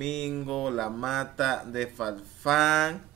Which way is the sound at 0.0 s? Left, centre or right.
Centre.